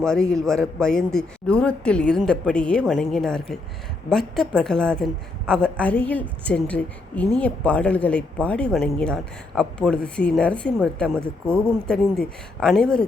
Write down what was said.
அருகில் வர பயந்து தூரத்தில் இருந்தபடியே வணங்கினார்கள். பக்த பிரகலாதன் அவர் அருகில் சென்று இனிய பாடல்களை பாடி வணங்கினான். அப்பொழுது ஸ்ரீ நரசிம்மர் தமது கோபம் தணிந்து அனைவருக்கும்.